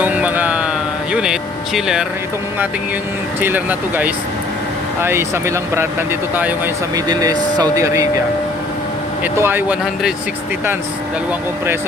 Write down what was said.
Yung mga unit, chiller, itong ating yung chiller na to guys ay sa Milang brand. Nandito tayo ngayon sa Middle East, Saudi Arabia. Ito ay 160 tons, dalawang compressor.